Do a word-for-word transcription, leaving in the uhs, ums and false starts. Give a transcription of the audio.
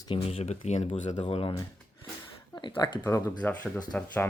Żeby klient był zadowolony. No i taki produkt zawsze dostarczamy.